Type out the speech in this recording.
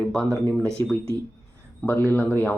ಬಂದ್ರೆ ನಿಮ್ಮ ನಸೀಬ್ ಐತಿ, ಬರಲಿಲ್ಲ ಅಂದ್ರೆ ಯಾವ.